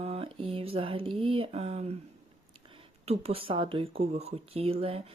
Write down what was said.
І взагалі ту посаду, яку ви хотіли.